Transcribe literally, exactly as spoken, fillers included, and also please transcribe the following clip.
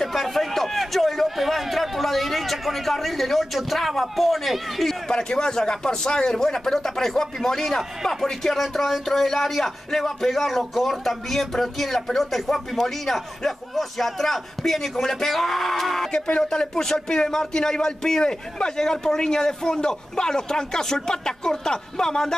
Perfecto, Joel López va a entrar por la derecha con el carril del ocho, traba, pone y para que vaya Gaspar Sager, buena pelota para el Juanpi Molina, va por izquierda, entra dentro del área, le va a pegar, lo cortan bien, pero tiene la pelota el Juanpi Molina, la jugó hacia atrás, viene como le pegó, qué pelota le puso el pibe Martín, ahí va el pibe, va a llegar por línea de fondo, va a los trancazos, el pata corta, va a mandar.